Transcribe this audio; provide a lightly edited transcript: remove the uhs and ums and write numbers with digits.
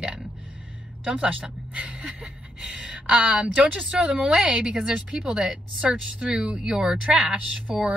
Again, don't flush them. Don't just throw them away, because there's people that search through your trash for